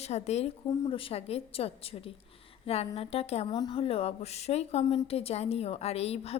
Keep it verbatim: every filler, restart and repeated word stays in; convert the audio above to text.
স্বাদের কুমড়ো শাকের চচ্চড়ি। রান্নাটা কেমন হলো অবশ্যই কমেন্টে জানিও। আর এইভাবে।